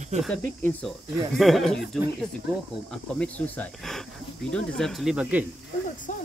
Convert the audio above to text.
It's a big insult. What you do is to go home and commit suicide. You don't deserve to live again.